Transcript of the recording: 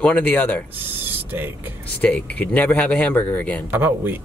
One or the other. Steak. Steak. Could never have a hamburger again. How about wheat?